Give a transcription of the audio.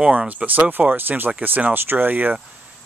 Forums, but so far it seems like it's in Australia.